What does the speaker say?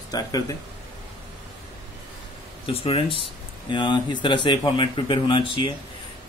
Start करते हैं। तो स्टूडेंट्स, इस तरह से फॉर्मेट प्रिपेयर होना चाहिए।